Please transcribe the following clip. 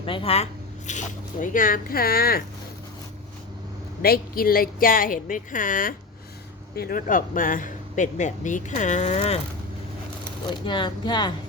ไหมคะ สวยงามค่ะ ได้กินเลยจ้าเห็นไหมคะ แม่นุชออกมาเป็นแบบนี้ค่ะ สวยงามค่ะ